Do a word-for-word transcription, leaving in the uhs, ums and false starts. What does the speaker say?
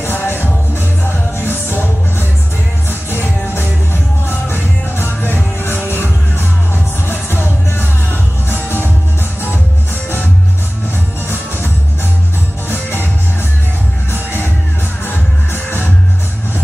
High homies, I love you so. Let's dance again, baby. You are in my veins. So let's go now.